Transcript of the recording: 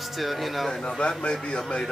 To, you know. Okay, now that may be a made